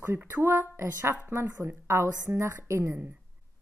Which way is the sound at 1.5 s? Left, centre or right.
Right.